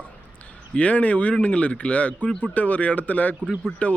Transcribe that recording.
ஏனைய உயிரினங்கள் இருக்குல்ல, குறிப்பிட்ட ஒரு இடத்துல குறிப்பிட்ட